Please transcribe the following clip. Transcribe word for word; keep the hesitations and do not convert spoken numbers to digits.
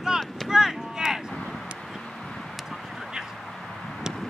Nine, three, yes. Yes.